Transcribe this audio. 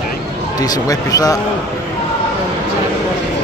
Decent whip is that.